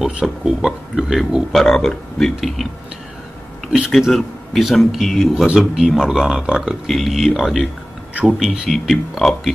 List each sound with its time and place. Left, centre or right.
0.2 s speech: centre
1.5 s a man's voice: centre
4.0 s a man's voice: centre
6.9 s a man's voice: centre
8.1 s speech: centre
8.4 s a man's voice: centre